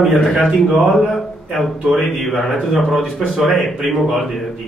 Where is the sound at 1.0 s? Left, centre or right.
Centre.